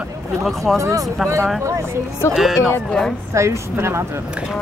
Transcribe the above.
Les bras croisés sur le parterre. Surtout Non. Ed. Sérieux, je suis vraiment top.